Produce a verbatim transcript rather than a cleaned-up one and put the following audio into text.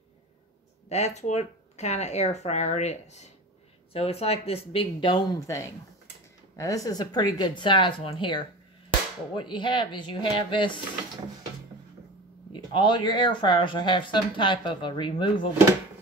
That's what kind of air fryer it is. So it's like this big dome thing. Now this is a pretty good size one here. But what you have is you have this, all your air fryers will have some type of a removable.